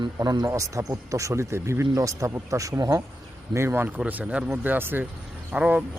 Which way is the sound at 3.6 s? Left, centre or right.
Right.